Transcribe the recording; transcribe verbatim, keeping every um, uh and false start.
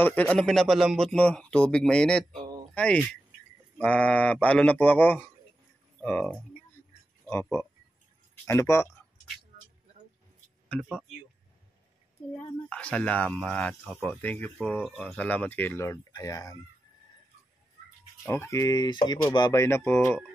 Ano pinapalambot mo? Tubig mainit. Oo. Ay, ah, paalo na po ako. Oo. Opo. Ano po? Ano po? Salamat. Ah, salamat. Opo, thank you po. Oh, salamat kay Lord. Ayan. Okay, sige po, bye-bye na po.